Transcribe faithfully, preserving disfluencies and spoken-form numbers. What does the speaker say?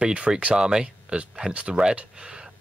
Speed Freaks army, as hence the red.